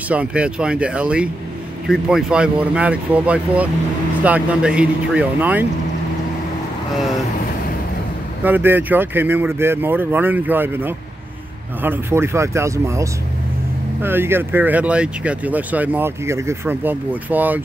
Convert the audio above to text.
Nissan Pathfinder LE, 3.5 automatic 4x4, stock number 8309. Not a bad truck, came in with a bad motor, running and driving though. 145,000 miles. You got a pair of headlights, you got the left side mark, you got a good front bumper with fogs.